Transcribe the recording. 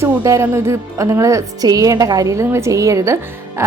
കൂട്ടുകാരൊന്നും ഇത് നിങ്ങൾ ചെയ്യേണ്ട കാര്യമില്ല, നിങ്ങൾ ചെയ്യരുത്.